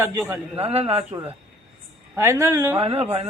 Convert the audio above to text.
રાખજો ખાલી. ના ના ના ચોરા. ફાઇનલ ને? Final final.